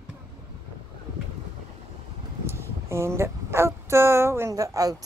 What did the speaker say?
In de auto, in de auto.